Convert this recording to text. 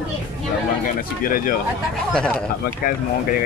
Makan nasi diraja. Tak makan semua orang kaya.